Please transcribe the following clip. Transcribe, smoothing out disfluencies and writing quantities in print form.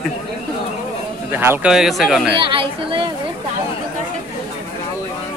হালকা হয়ে গেছে কেন?